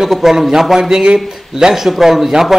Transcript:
को प्रॉब्लम यहाँ पॉइंट देंगे, लेंथ में प्रॉब्लम यहाँ पॉइंट।